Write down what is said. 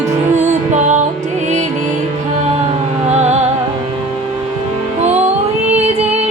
পটে লেখা। ওই যে।